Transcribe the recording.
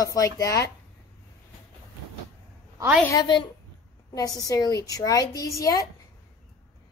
Stuff like that. I haven't necessarily tried these yet.